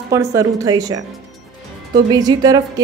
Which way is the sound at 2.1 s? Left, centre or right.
Centre.